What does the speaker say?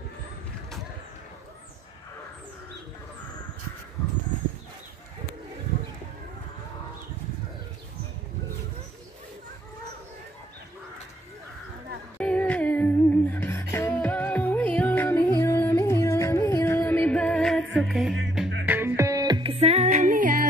Oh, he don't love me, he don't love me, he don't love me, he don't love me, but that's okay. 'Cause I love me, I